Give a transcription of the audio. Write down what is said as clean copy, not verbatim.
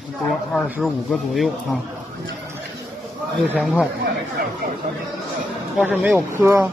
多25个左右啊，6000块。要是没有壳。